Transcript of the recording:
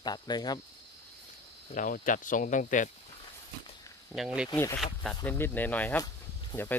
ตัดเลยครับ เราจัดทรงตั้งแต่ ยังเล็กนี่นะครับ ตัดนิดๆหน่อยๆครับ อย่าไป